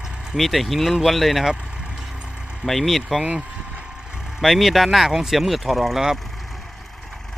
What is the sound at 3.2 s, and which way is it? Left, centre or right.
Speech, right.